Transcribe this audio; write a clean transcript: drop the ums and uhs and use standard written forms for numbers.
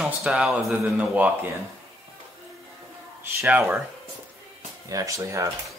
Style other than the walk-in shower. You actually have